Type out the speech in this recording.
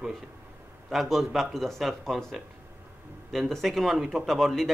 That goes back to the self-concept. Then the second one, we talked about leadership.